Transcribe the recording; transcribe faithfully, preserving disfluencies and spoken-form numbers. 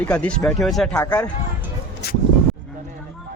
દ્વારકાધીશ બેઠ્યો છે ઠાકર.